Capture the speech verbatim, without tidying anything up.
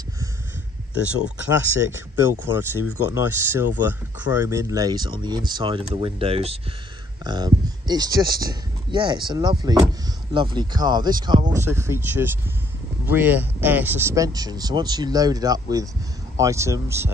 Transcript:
The sort of classic build quality. We've got nice silver chrome inlays on the inside of the windows. Um, it's just, yeah, it's a lovely, lovely car. This car also features rear air suspension. So once you load it up with items,